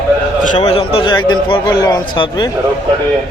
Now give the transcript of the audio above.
তো সবাই জানতো যে একদিন পর পর লঞ্চ ছাড়বে।